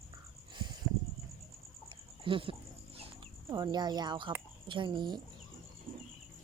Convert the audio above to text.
อ่อนยาวๆครับช่วงนี้